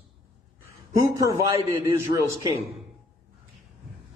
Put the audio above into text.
Who provided Israel's king?